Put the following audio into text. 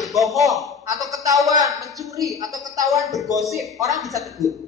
Berbohong, atau ketahuan mencuri, atau ketahuan bergosip, orang bisa tegur.